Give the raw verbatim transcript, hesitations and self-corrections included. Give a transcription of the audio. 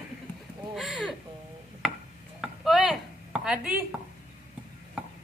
ओए हादी।